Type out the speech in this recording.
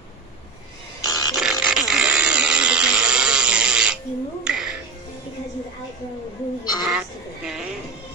You move on because you've outgrown who you used to be.